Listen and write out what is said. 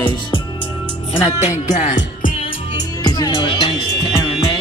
And I thank God, cause you know, thanks to Aaron.